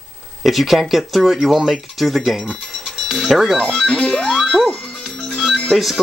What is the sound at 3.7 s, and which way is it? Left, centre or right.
Speech, centre.